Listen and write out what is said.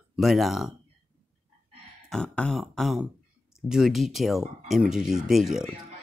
But I'll do a detailed image of these videos.